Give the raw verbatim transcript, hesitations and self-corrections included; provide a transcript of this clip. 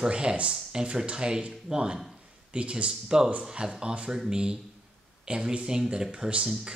For Hess and for Taiwan, because both have offered me everything that a person.